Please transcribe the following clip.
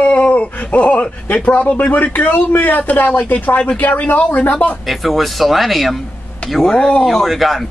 Oh, they probably would have killed me after that, like they tried with Gary Null, remember? If it was selenium, you would have gotten